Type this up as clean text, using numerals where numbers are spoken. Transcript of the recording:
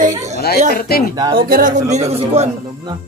Wala 13. Okay ra kung dili ko si Kuan. Sa loob na.